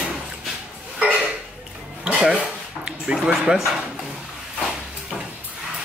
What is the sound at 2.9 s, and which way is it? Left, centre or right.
Speech, centre.